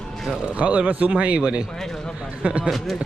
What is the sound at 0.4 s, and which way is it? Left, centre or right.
Speech, right.